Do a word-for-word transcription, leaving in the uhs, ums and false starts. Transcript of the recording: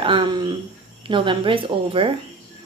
Um, November is over.